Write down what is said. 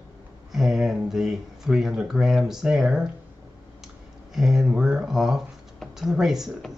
And the 300 grams there. And we're off to the races.